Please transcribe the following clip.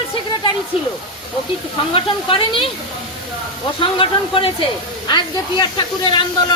Secretary ছিল, ও কি সংগঠন করেনি? ও সংগঠন করেছে। আজকে পিয়ার ঠাকুরের আন্দোলন।